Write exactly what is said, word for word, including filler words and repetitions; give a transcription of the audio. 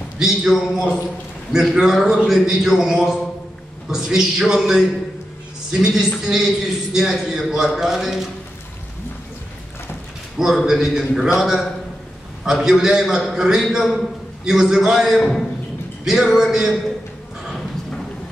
Видеомост, международный видеомост, посвященный семидесятилетию снятия блокады города Ленинграда, объявляем открытым и вызываем первыми.